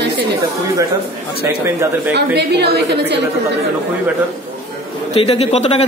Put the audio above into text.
এটা খুবই better. Back pain, যাদের ব্যাক পেন তাদের জন্য খুবই বেটার। তো এটাকে কত টাকা?